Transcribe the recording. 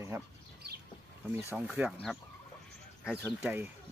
ครับ มันมีสองเครื่องครับ ใครสนใจ